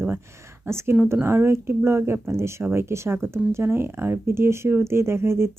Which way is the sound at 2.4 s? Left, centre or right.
Right.